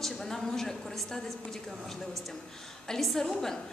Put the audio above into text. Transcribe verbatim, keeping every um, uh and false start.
Вона може користатись будь-якими можливостями. Аліса Рубан.